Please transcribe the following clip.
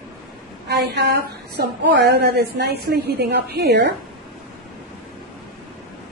I have some oil that is nicely heating up here.